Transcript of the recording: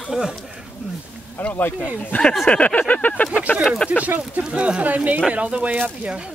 I don't like that name. Picture to show, to prove that I made it all the way up here.